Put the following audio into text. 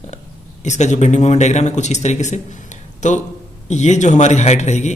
इसका जो bending moment diagram है कुछ इस तरीके से। तो ये जो हमारी हाइट रहेगी।